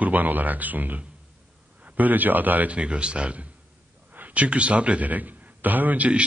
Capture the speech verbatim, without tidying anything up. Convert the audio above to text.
Kurban olarak sundu. Böylece adaletini gösterdi. Çünkü sabrederek daha önce.